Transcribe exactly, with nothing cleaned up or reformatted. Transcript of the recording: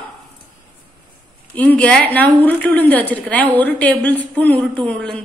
இங்க நான் உருட்டு உளுந்து வச்சிருக்கிறேன். ஒரு டேபிள் ஸ்பூன் உருட்டு உளுந்து.